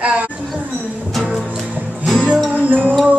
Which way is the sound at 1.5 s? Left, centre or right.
Centre.